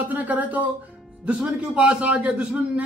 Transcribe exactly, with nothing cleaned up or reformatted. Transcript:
प्रार्थना करे तो दुश्मन के पास आ गया। दुश्मन ने।